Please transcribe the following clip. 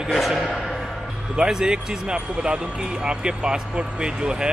Immigration. तो guys एक चीज़ मैं आपको बता दूं कि आपके पासपोर्ट पे जो है।